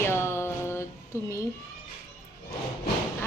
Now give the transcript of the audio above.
तुम्ही.